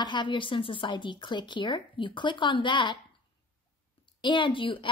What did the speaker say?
Have your census ID, click here. You click on that and you